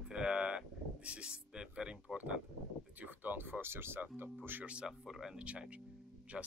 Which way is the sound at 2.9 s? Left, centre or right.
Right.